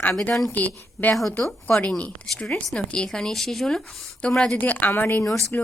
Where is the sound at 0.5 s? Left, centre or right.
Left.